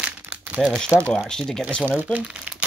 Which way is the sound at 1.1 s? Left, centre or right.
Centre.